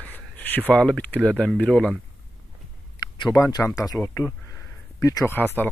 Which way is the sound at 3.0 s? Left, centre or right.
Left.